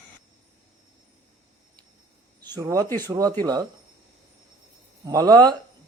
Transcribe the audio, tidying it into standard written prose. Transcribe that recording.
सुरुवातीला मला.